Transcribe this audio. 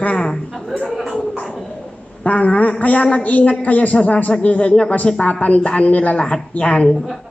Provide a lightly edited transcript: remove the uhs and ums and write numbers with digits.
Ka. Tama? Kaya mag-ingat kayo sa sasabihin nyo kasi tatandaan nila lahat yan.